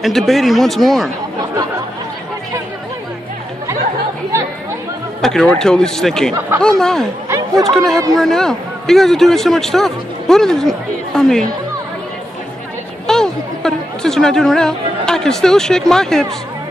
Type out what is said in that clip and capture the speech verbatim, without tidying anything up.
And debating once more. I can already tell Lisa's thinking, oh my, what's gonna happen right now? You guys are doing so much stuff. What are these? I mean, oh, but since you're not doing it right now, I can still shake my hips.